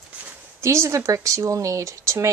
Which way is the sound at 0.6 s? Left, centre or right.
Right.